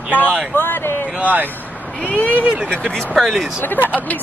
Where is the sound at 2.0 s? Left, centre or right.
Left.